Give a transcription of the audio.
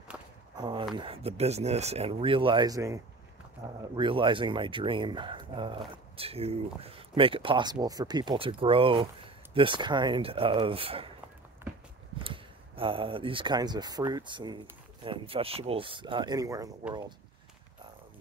On the business and realizing my dream to make it possible for people to grow these kinds of fruits and vegetables anywhere in the world.